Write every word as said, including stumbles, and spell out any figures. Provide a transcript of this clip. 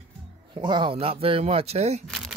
Wow, not very much, eh?